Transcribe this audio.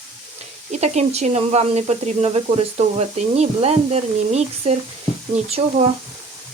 І таким чином вам не потрібно використовувати ні блендер, ні міксер, нічого.